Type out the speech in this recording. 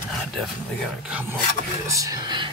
I definitely gotta come up with this.